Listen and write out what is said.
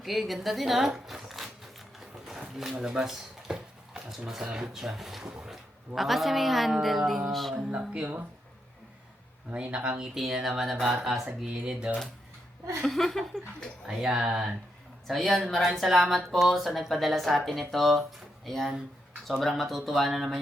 Okay, ganda din ah. Hindi malabas. Kaso masabit siya. Ah, kasi may handle din siya. Ang laki oh. May nakangiti na naman na bata sa gilid oh. Ayan. So, ayan, maraming salamat po sa nagpadala sa atin ito. Ayan, sobrang matutuwa na naman.